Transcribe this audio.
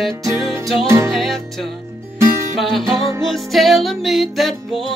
That you don't have time. My heart was telling me that one.